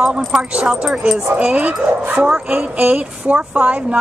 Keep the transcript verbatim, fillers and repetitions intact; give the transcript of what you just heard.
Baldwin Park Shelter is A four eight eight four five nine.